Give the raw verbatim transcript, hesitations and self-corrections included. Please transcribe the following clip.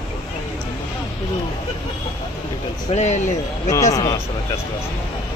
ಇದು ಬೆಳೆಯಲ್ಲಿ ವ್ಯತ್ಯಾಸ. ಹಾಂ ಸರ್, ವ್ಯತ್ಯಾಸ.